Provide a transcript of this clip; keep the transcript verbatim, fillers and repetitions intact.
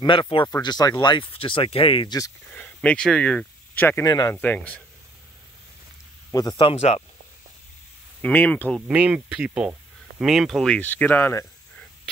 Metaphor for just like life, just like, hey, just make sure you're checking in on things. With a thumbs up. Meme, meme people, meme police, get on it.